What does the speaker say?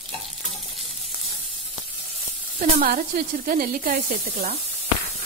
இப்போ நம்ம அரைச்சி வச்சிருக்க நெல்லிக்காயை சேர்த்துக்கலாம்.